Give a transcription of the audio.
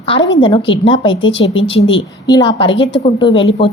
అరవిందను kidnap అయితే చేపించింది. ఇలా పరిగెత్తుకుంటూ వెళ్ళిపోతూ.